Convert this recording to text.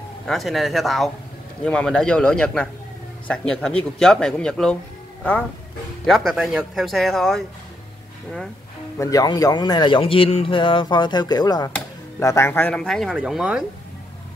Đó, xe này là xe tàu nhưng mà mình đã vô lửa Nhật nè, sạc Nhật, thậm chí cục chớp này cũng Nhật luôn. Đó, gấp cà tay Nhật theo xe thôi. Đó. Mình dọn này là dọn zin theo kiểu là tàn phai 5 tháng chứ không phải là dọn mới.